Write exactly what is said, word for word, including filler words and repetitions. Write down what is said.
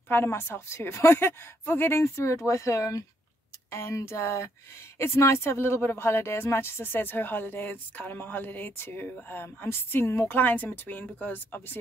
Proud of myself too for, for getting through it with her. And uh, it's nice to have a little bit of a holiday. As much as I say it's her holiday, it's kind of my holiday too. Um, I'm seeing more clients in between because obviously